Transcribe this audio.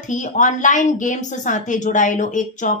Online games સાથે જોડાયેલો એક ચોંકાવનારો.